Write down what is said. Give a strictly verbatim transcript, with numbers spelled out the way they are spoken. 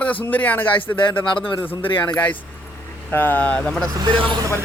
സുന്ദരിയാണ് ഗായ്സ്, ഇദ്ദേഹത്തെ നടന്നു വരുന്ന സുന്ദരിയാണ് ഗായ്സ്. നമ്മുടെ സുന്ദരി നമുക്കൊന്ന് പരിചയം.